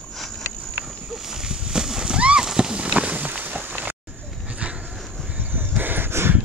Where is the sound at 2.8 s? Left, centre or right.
Right.